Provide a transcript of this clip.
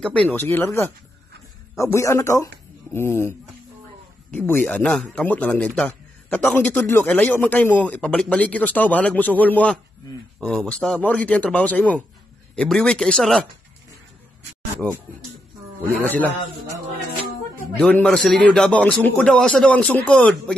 Kapin, o sige larga. Ah, buhian na ka oh. Gibuhian na, kamot na lang din ta. Kato akong gitudlo kay layo man kay mo, ipabalik-balik ito sa tao, bahalag mo suhol mo ha. Oh, basta mao ra gid ang trabaho sa imo. Every week kay isa ra. Oh. Uli na sila. Don Marcelino Davao, ang sungkod daw, asa daw ang sungkod?